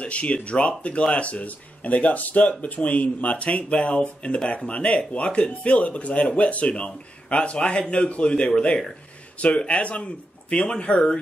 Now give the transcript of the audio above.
That she had dropped the glasses and they got stuck between my tank valve and the back of my neck. Well, I couldn't feel it because I had a wetsuit on, right? So I had no clue they were there. So as I'm filming her,